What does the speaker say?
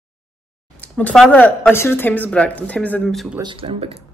Mutfağı da aşırı temiz bıraktım. Temizledim bütün bulaşıklarımı, bakın.